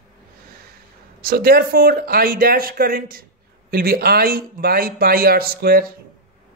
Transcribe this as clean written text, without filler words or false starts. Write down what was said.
So therefore I dash current will be I by pi r square.